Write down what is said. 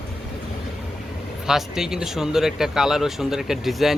ফার্স্টেই কিন্তু সুন্দর একটা কালার ও সুন্দর একটা ডিজাইন।